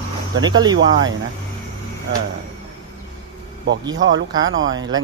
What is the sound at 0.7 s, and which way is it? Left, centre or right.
Speech, right.